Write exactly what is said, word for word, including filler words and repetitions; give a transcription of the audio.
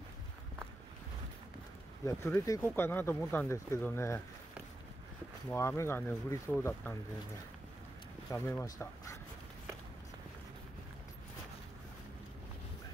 いや、連れて行こうかなと思ったんですけどね、もう雨がね、降りそうだったんでね、やめました。